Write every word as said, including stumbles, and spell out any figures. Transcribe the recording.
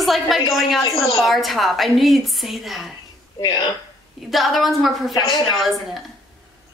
Like my going out to the bar top. I knew you'd say that. Yeah. The other one's more professional, isn't it?